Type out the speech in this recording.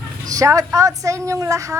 Shout out sa inyong lahat.